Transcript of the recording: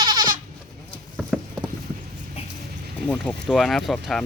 ทั้งหมด 6 ตัวนะครับ สอบถาม